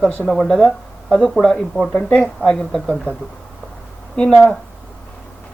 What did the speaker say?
ಆಕರ್ಷಣೆಗೊಂಡದ. ಅದು ಕೂಡ ಇಂಪಾರ್ಟೆಂಟೇ ಆಗಿರ್ತಕ್ಕಂಥದ್ದು. ಇನ್ನು.